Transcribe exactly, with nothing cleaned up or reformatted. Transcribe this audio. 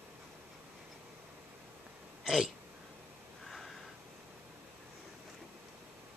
Hey.